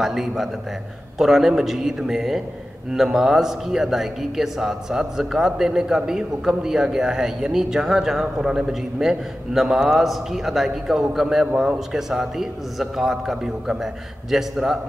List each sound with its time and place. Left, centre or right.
0.0 s a man's voice: centre